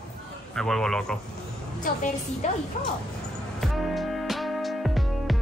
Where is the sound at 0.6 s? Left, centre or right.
Centre.